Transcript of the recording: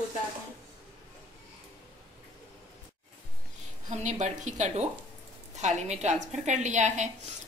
होता है। हमने बर्फी का डो थाली में ट्रांसफ़र कर लिया है।